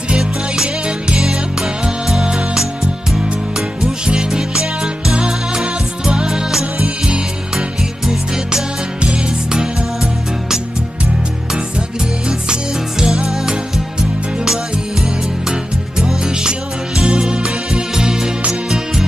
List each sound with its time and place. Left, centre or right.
0.1 s music: centre
9.0 s music: centre
13.0 s music: centre
16.0 s music: centre